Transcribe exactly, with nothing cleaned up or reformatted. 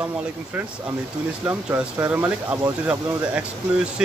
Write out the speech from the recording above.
আসসালামু আলাইকুম ফ্রেন্ডস, আমি তুহিন ইসলাম, চয়েস ফায়ারের মালিক। আবার হচ্ছে আপনাদের মধ্যে এক্সক্লুসিভ।